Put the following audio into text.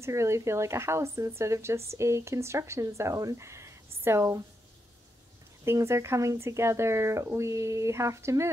To really feel like a house instead of just a construction zone. So things are coming together. We have to move.